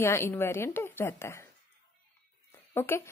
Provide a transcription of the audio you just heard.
यहाँ इनवेरिएंट रहता है। ओके।